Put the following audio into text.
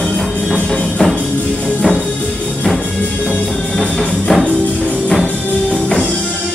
(no speech)